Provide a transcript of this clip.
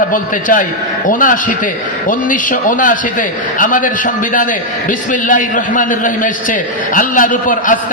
বলতে চাই, 1979-তে আমাদের সংবিধানে বিসমিল্লাহির রহমানির রহিম এসছে। আল্লাহর উপর আস্থা।